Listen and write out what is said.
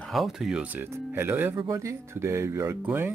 How to use it. Hello everybody, today we are going